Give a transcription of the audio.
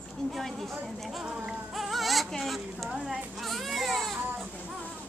Enjoy this and then. Okay, all right. Okay.